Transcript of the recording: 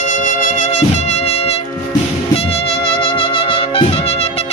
(no speech)